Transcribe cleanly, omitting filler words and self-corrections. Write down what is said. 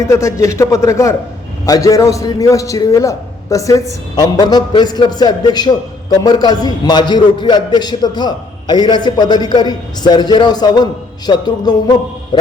तथा ज्येष्ठ पत्रकार अजयराव श्रीनिवास चिरवेला, तसेच अंबरनाथ प्रेस क्लबचे अध्यक्ष कमर काझी, माजी रोटरी अध्यक्ष तथा अहिराचे पदाधिकारी सर्जेराव सावंत, शत्रुघ्न उमप.